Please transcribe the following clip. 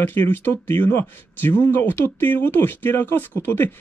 ける人っていうのは、自分が劣っていることをひけらかすことで、